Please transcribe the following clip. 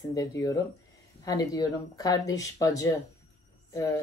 Diyorum. Hani diyorum kardeş bacı.